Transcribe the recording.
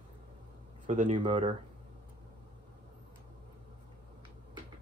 for the new motor.